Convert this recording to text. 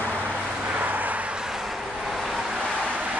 (no speech)